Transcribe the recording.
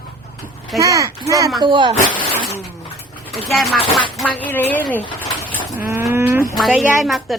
ห้าตัว แต่ยายมัก มัก มักอีหลีนี่ แต่ยายมักตัว